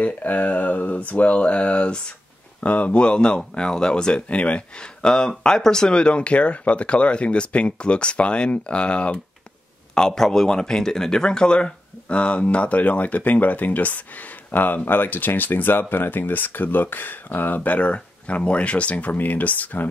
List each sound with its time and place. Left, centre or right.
0.0 s speech: left
9.9 s speech: centre; by 17.6 s left
17.6 s speech: left